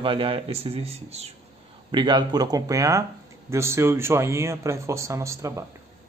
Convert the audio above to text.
Avaliar esse exercício. Obrigado por acompanhar, dê o seu joinha para reforçar nosso trabalho.